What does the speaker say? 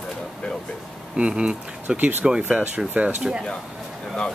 A little bit. Mm-hmm. So it keeps going faster and faster. Yeah. And now.